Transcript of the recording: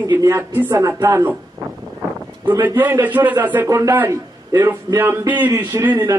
905. Tumejenga shule za sekondari 220.